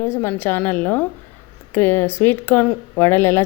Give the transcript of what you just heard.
ఈరోజు మన ఛానల్లో స్వీట్ కార్న్ వడలు ఎలా